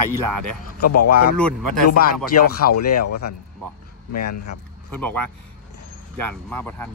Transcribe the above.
อีหลาเด้ ก็บอกว่า เพิ่นลุ้นว่าแต่ อยู่บ้านเกี่ยวข้าวแล้วว่าซั่น บอก แม่นครับ เพิ่นบอกว่าย่านมาบ่ทัน